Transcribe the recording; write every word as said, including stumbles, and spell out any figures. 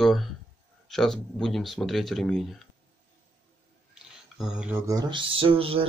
Сейчас будем смотреть ремень. Алло, гараж, все.